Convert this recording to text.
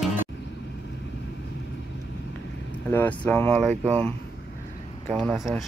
Hello, আসসালামু আলাইকুম, কেমন আছেন?